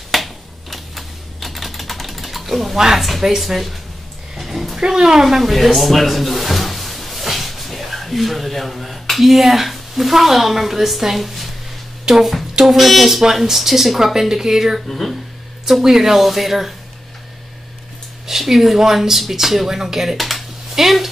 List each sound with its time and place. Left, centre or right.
0.1 s typing: centre
2.8 s speech: centre
4.4 s a sound: centre
4.7 s speech: centre
5.2 s speech: centre
12.1 s speech: centre
12.6 s speech: centre
14.9 s speech: centre
15.6 s speech: centre
18.2 s speech: centre